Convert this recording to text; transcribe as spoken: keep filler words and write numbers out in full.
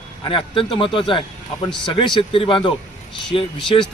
आणि अत्यंत महत्त्वाचं आहे, आपण सगळे शेतकरी बांधव शे विशेष.